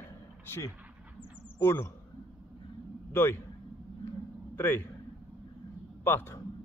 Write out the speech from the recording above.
Și 1, 2, 3, 4.